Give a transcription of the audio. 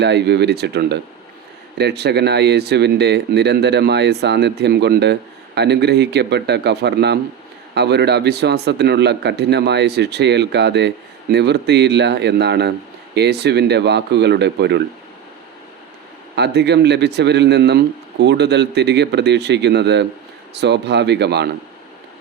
വിവരിച്ചിട്ടുണ്ട്. രക്ഷകനായ യേശുവിന്റെ നിരന്തരമായ സാന്നിധ്യം കൊണ്ട് അനുഗ്രഹിക്കപ്പെട്ട കഫർണാം അവരുടെ അവിശ്വാസത്തിനുള്ള കഠിനമായ ശിക്ഷയേൽക്കാതെ നിവൃത്തിയില്ല എന്നാണ് യേശുവിന്റെ വാക്കുകളുടെ പൊരുൾ. അധികം ലഭിച്ചവരിൽ നിന്നും കൂടുതൽ തിരികെ പ്രതീക്ഷിക്കുന്നത് സ്വാഭാവികമാണ്.